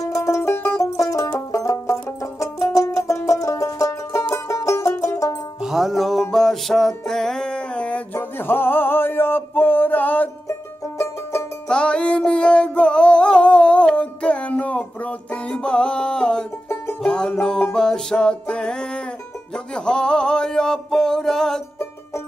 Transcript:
ভালোবাসাতে যদি হয় অপরাধ, তাই নিয়ে গো কেন প্রতিবাদ? ভালোবাসাতে যদি হয় অপরাধ।